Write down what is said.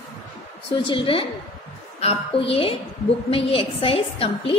So children, आपको ये book में ये एक्सरसाइज कंप्लीट।